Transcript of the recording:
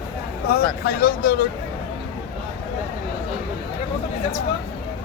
খাইলেও।